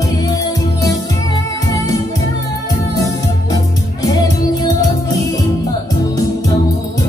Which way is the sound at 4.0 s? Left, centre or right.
Centre.